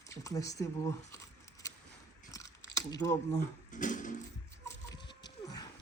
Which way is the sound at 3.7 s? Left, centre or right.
Left.